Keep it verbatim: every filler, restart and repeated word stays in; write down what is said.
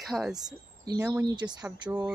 Because you know when you just have drawers.